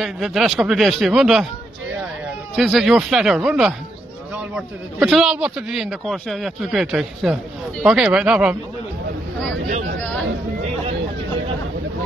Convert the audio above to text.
The last couple of days, Steve, wasn't it? Yeah. It is that you're flat out, wasn't it? It's all worth it. But it's all worth it in the end, of course. Yeah, it was great, like, yeah. Okay, right, no problem.